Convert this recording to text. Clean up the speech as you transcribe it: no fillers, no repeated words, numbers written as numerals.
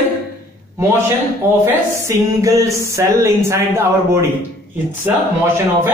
Motion of a single cell inside our body. It's a motion of a